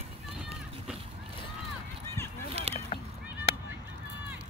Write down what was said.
What about in rain?